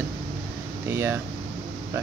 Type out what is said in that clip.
Thì rồi.